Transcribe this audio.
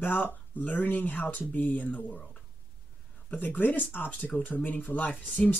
About learning how to be in the world. But the greatest obstacle to a meaningful life seems